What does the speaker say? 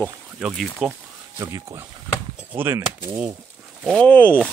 여기 있고 여기 있고요. 거기도 있네. 오, 오.